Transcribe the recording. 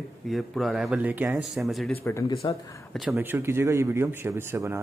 ये पूरा अराइवल लेके आए हैं same as it is pattern के साथ। अच्छा, मेक श्योर कीजिएगा ये वीडियो हम शेबिस से बना।